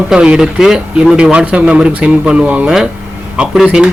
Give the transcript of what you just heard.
எடுத்து என்னுடைய வாட்ஸ்அப் நம்பருக்கு சென்ட் பண்ணுவாங்க. அப்படி சென்ட்